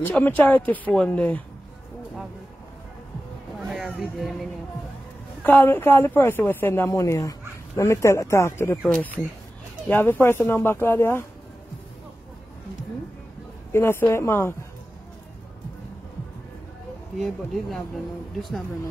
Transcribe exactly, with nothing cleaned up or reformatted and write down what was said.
Show me charity phone there. Call, call the person who send the money. Let me tell talk to the person. You have a person number, Claudia? Mm-hmm. You know, say it, Mark? Yeah, but this not the number. This not the number.